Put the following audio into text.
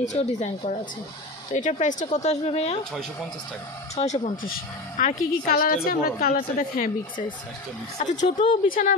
নিচেও ডিজাইন করা আছে। তো এটার প্রাইসটা কত আসবে ভাইয়া? 650 টাকা। 650। আর কি কি কালার আছে? আমরা কালারটা দেখ। হ্যাঁ, বিগ সাইজ। আচ্ছা, ছোট বিছানার।